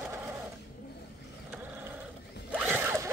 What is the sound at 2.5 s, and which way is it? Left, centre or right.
Zipper, centre.